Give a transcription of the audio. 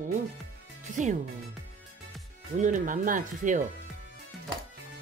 주세요. 오늘은 맘마 주세요.